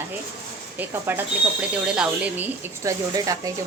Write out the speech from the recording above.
आहे. हे कपाटातले कपडे तेवढे लावले मी, एक्स्ट्रा जेवढे टाकायचे.